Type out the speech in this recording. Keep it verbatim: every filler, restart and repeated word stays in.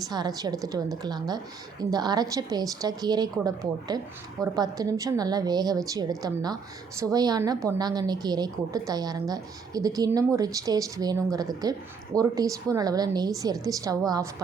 அரைச்சி எடுத்துகிட்டு வந்துக்கலாங்க. இந்த அரைச்ச பேஸ்ட்டை கீரை கூட போட்டு ஒரு பத்து நிமிஷம் நல்லா வேக வச்சு எடுத்தோம்னா சுவையான பொன்னாங்கண்ணி கீரை கூட்டு தயாருங்க. இதுக்கு இன்னமும் ரிச் டேஸ்ட் வேணுங்கிறதுக்கு ஒரு டீஸ்பூன் அளவில் நெய் சேர்த்து ஸ்டவ்வை ஆஃப்.